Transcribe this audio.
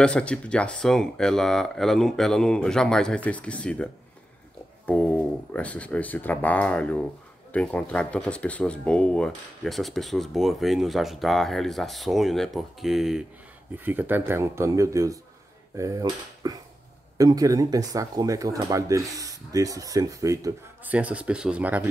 Esse tipo de ação, ela não jamais vai ser esquecida por esse trabalho, ter encontrado tantas pessoas boas, e essas pessoas boas vêm nos ajudar a realizar sonho, né? Porque e fica até me perguntando, meu Deus, eu não quero nem pensar como é que é um trabalho desse sendo feito sem essas pessoas maravilhosas.